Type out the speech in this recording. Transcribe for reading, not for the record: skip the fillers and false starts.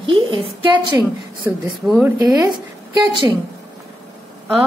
He is catching. So this word is catching.